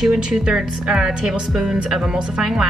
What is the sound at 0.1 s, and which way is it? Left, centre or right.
Speech, centre.